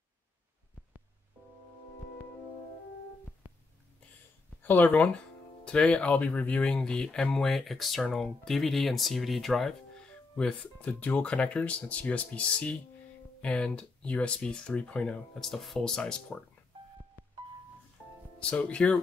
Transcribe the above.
Hello everyone. Today I'll be reviewing the MWAIT external DVD and CVD drive with the dual connectors. That's USB-C and USB 3.0. That's the full-size port. So here